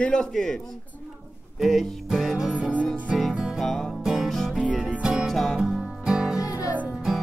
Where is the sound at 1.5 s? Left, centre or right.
Centre.